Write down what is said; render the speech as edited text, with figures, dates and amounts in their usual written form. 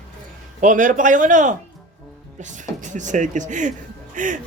Oh, meron pa kayong ano? Plus 15 seconds.